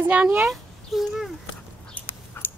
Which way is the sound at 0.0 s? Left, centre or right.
Right.